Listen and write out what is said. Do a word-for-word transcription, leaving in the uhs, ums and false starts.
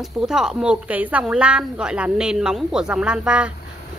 Phú Thọ, một cái dòng lan gọi là nền móng của dòng lan va.